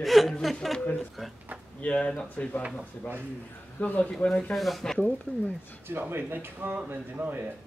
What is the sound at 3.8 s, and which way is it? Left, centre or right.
Speech, left.